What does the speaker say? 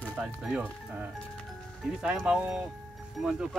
Sultan Sedoyo. Ini saya mau mencoba.